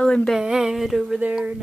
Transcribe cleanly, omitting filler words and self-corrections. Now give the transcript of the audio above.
In bed over there.